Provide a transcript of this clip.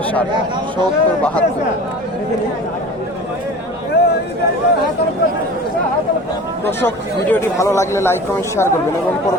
60, 70, 72। দর্শক, ভিডিওটি ভালো লাগলে like, comment, share করবেন এবং।